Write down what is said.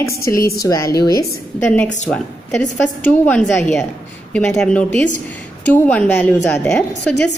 Next least value is the next one. That is, first two ones are here. You might have noticed 2 1 values are there. So just